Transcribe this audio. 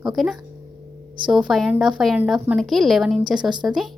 ఓకేనా? సో 5.5 5.5 మనకి 11 ఇంచెస్ వస్తుంది.